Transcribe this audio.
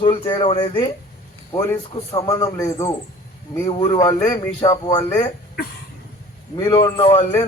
వసూలు చేయడం అనేది పోలీసుకు సంబంధం లేదు. మీ ఊరి వాళ్ళే, మీ షాపు వాళ్ళే, మీలో ఉన్న వాళ్ళే.